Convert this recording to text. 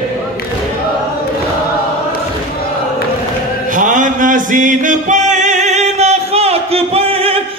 हाँ न ज़ीन पर न खाक पर।